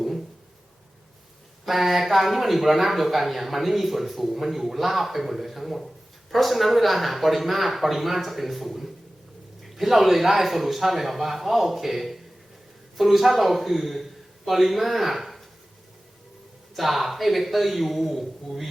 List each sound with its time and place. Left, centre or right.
1.6 s a man's voice: centre
16.7 s speech: centre